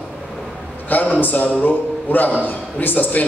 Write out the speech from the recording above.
Kandi umusaruro urambye, uri sustainable.